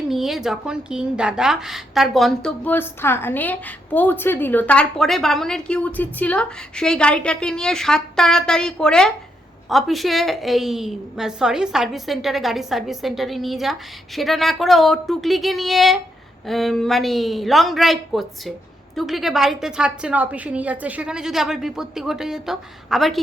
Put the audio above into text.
নিয়ে যখন কিং দাদা তার গন্তব্য স্থানে পৌঁছে দিল, তারপরে বামনের কি উচিত ছিল সেই গাড়িটাকে নিয়ে সাত তাড়াতাড়ি করে অফিসে, এই সরি, সার্ভিস সেন্টারে, গাড়ির সার্ভিস সেন্টারে নিয়ে যা। সেটা না করে ও টুকলিকে নিয়ে মানে লং ড্রাইভ করছে, টুকলিকে বাড়িতে ছাড়ছে না, অফিসে নিয়ে যাচ্ছে। সেখানে যদি আবার বিপত্তি ঘটে যেত, আবার কি?